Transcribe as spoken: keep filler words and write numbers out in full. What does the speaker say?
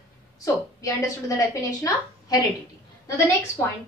So we understood the definition of heredity. Now the next point.